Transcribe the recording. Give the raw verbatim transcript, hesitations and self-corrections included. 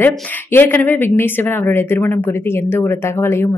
ஏற்கனவே விக்னேஷ் சிவன் அவருடைய திருமணம் குறித்து எந்த ஒரு தகவலையும்.